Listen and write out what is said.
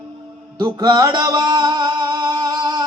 दुखडवा.